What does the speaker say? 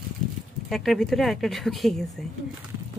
একটার ভিতরে আরেকটা ঢুকে গেছে।